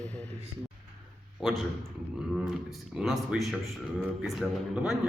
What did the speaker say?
Отже, у нас вийшов після ламінування.